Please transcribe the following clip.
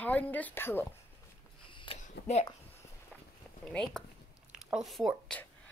Hide in this pillow. There. Make a fort.